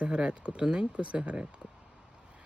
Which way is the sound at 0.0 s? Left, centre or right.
Right.